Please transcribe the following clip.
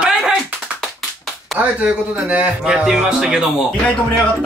バイバイ。はい、ということでね、やってみましたけども、意外と盛り上がっ